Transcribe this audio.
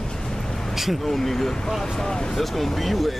No, nigga. That's gonna be you.